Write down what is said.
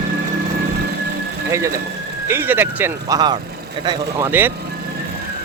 এই যে দেখুন, এই যে দেখছেন পাহাড়, এটাই হলো আমাদের।